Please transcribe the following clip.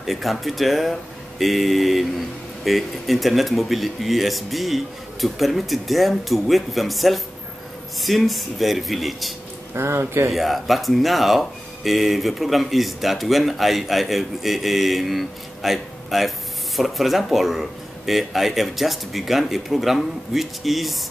A computer, a internet mobile USB to permit them to work themselves since their village. Ah, okay. Yeah, but now the program is that when I, for example, I have just begun a program which is